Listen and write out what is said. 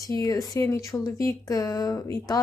Син і чоловік, і тато.